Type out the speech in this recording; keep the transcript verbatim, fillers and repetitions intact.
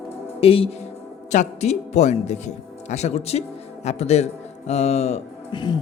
এই চারটি পয়েন্ট দেখে। আশা করছি আপনাদের।